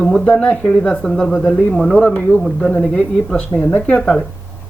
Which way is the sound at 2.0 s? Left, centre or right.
Centre.